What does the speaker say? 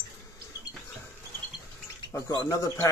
I've got another pair.